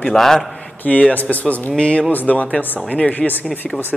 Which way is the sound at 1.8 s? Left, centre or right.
Left.